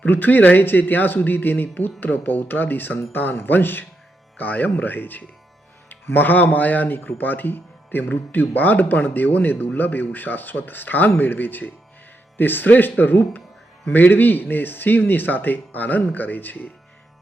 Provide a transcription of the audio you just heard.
પૃથ્વી રહે છે ત્યાં સુધી તેની પુત્ર પૌત્રાદિ સંતાન વંશ કાયમ રહે છે. મહામાયાની કૃપાથી તે મૃત્યુ બાદ પણ દેવોને દુર્લભ એવું શાશ્વત સ્થાન મેળવે છે. તે શ્રેષ્ઠ રૂપ મેળવીને શિવની સાથે આનંદ કરે છે.